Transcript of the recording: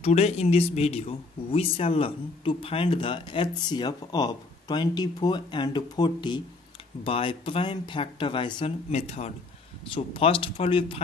Today in this video we shall learn to find the HCF of 24 and 40 by prime factorization method. So first of all we